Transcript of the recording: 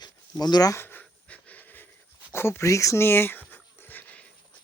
বন্ধুরা, খুব রিস্ক নিয়ে।